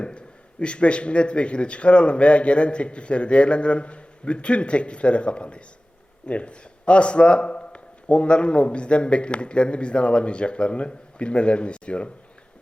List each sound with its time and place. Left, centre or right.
0.0 s speech: left